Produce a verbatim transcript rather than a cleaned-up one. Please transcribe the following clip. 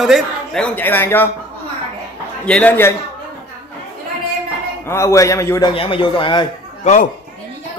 Tiếp để con chạy bàn cho. Vậy lên gì? Đó, ở quê vậy mà vui, đơn giản mà vui các bạn ơi. Cô.